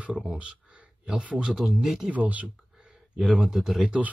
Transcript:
Vir ons. Help vir ons dat ons net U wil soek. Here, want dit red ons.